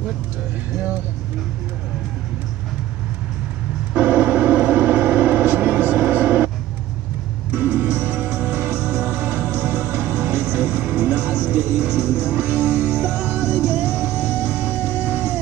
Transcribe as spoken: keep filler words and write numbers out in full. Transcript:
What the hell? Jesus. It's a nice day to start again.